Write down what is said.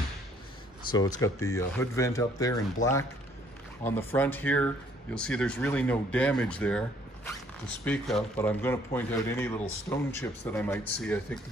So it's got the hood vent up there in black. On the front here, you'll see there's really no damage there to speak of, but I'm going to point out any little stone chips that I might see. I think